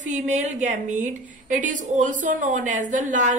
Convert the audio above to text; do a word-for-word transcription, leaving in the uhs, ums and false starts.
Female gamete. It is also known as the large.